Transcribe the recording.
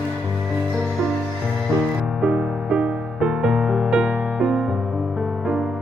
(no speech)